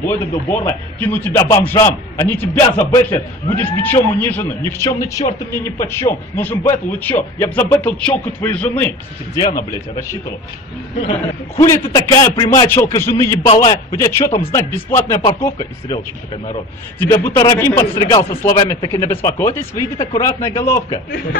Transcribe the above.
До билборда, кину тебя бомжам, они тебя забэтлят, будешь бичом униженным, никчемный черт ты мне нипочем, нужен бэтл, и чё? Я б забэтлил челку твоей жены. Кстати, где она, блядь, я рассчитывал. Хули ты такая прямая челка жены ебала? У тебя чё там знак бесплатная парковка? И стрелочка такая, народ. Тебя будто раввин подстригал со словами: так и не беспокойтесь, выйдет аккуратная головка.